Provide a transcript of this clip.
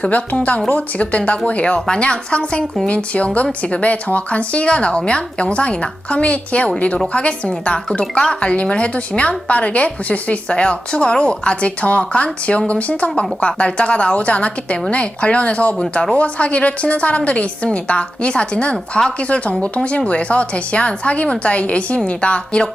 급여 통장으로 지급된다고 해요. 만약 상생국민지원금 지급에 정확한 시기가 나오면 영상이나 커뮤니티에 올리도록 하겠습니다. 구독과 알림을 해두시면 빠르게 보실 수 있어요. 추가로 아직 정확한 지원금 신청 방법과 날짜가 나오지 않았기 때문에 관련해서 문자로 사기를 치는 사람들이 있습니다. 이 사진은 과학기술정보통신부에서 제시한 사기 문자의 예시입니다. 이렇게